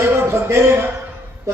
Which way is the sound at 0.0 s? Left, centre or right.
Right.